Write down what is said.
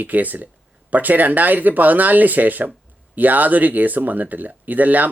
ഈ കേസിൽ. പക്ഷേ 2014 ശേഷം യാതൊരു കേസും വന്നിട്ടില്ല. ഇതെല്ലാം.